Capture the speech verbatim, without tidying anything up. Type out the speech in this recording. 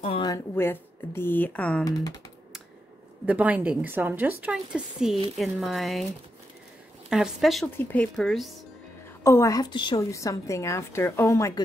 On with the um, the binding. So I'm just trying to see in my, I have specialty papers. Oh, I have to show you something after. Oh my goodness.